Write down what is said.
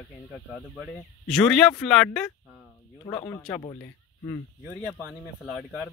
इनका कद बढ़े। यूरिया फ्लड, हाँ, थोड़ा ऊंचा बोले। यूरिया पानी में फ्लड कर।